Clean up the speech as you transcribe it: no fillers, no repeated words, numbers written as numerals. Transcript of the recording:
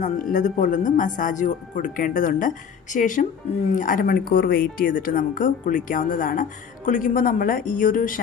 നല്ലതുപോലൊന്ന് massage കൊടുക്കേണ്ടതുണ്ട്. ശേഷം അരമണിക്കൂർ വെയിറ്റ് ചെയ്തിട്ട് നമുക്ക് കുളിക്കാവുന്നതാണ്. കുളിക്കുമ്പോൾ നമ്മൾ ഈ ഒരു